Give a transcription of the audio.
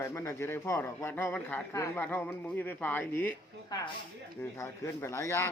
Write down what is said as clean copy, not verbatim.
มันน่าจะได้พ่อดอกวัดเฮามันขาดเขินวัดเฮามันบ่มีไฟฟ้าอีหลี ค่ะ ขาดเขินไปหลายอย่าง